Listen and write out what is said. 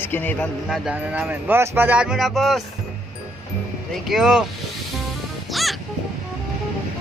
Kinitan na daanan namin. Boss, padaan mo na, boss! Thank you!